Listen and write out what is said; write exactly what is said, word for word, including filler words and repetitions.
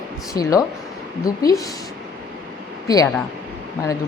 ছিল দু পিস পেয়ারা, মানে।